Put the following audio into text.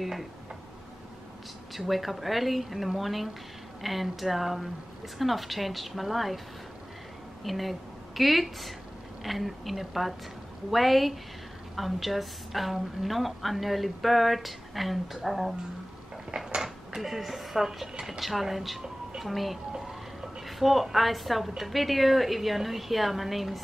To wake up early in the morning, and it's kind of changed my life in a good and in a bad way. I'm just not an early bird, and this is such a challenge for me. Before I start with the video, if you're new here, my name is